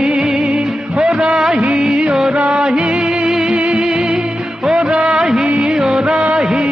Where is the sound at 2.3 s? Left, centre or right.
Centre.